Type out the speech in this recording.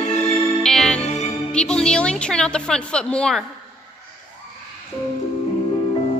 And people kneeling, turn out the front foot more.